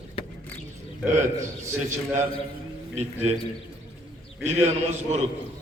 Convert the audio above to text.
Evet, seçimler bitti. Bir yanımız buruk.